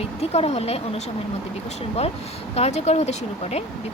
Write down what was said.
বৃদ্ধি করা হলে অণুসমূহের মধ্যে বিকর্ষণ বল কার্যকর হতে শুরু করে।